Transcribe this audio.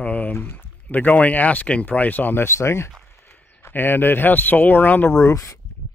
The going asking price on this thing. And it has solar on the roof.